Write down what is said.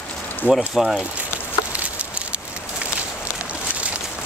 What a find.